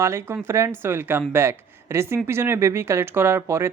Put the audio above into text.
আলাইকুম friends, welcome back. Racing পিজনের baby collect করার পরে।